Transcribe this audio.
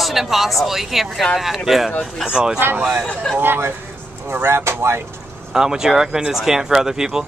Mission Impossible, you can't forget that. Yeah, that's always fun. Boy, I'm gonna wrap in white. Would you recommend this camp for other people?